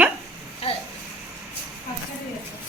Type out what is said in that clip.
పచ్చడి.